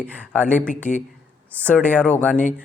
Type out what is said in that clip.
आले पिके सड ह्या रोगाने.